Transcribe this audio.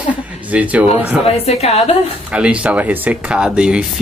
Gente, eu... A lente estava ressecada. A lente estava ressecada e eu enfiei.